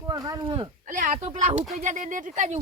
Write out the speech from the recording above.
અલે આ તો પેલા હુકાઈ જાય દે ટકા.